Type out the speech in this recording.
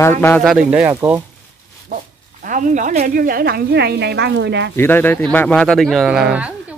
Ba gia đình đây à cô? Không, nhỏ này chứ ở đằng dưới này này ba người nè. Ý đây đây thì ba gia đình là.